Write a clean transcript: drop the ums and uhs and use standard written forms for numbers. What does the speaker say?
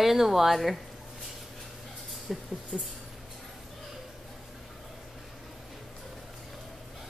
In the water.